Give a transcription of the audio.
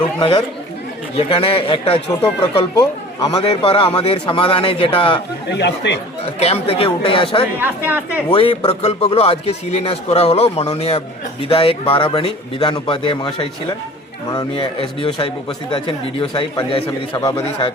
রূপনগর, এখানে একটা ছোট প্রকল্প আমাদের পাড়া আমাদের সমাধানে যেটা ক্যাম্প থেকে উঠে আসা, ওই প্রকল্পগুলো আজকে শিলান্যাস করা হলো। মাননীয় বিধায়ক বারাবনি বিধান উপাধ্যায় মহাশয় ছিলেন, মাননীয় এসডিও সাহেব উপস্থিত আছেন, বিডিও সাহেব, পঞ্চায়েত সমিতি সভাপতি,